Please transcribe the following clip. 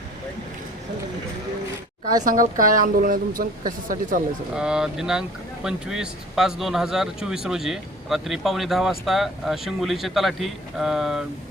काय सांगाल, काय आंदोलन आहे तुमचं आणि कशासाठी चाललंय सगळं? दिनांक 25/5/2024 रोजी रात्री 9:45 वाजता शिंगोलीचे तलाठी.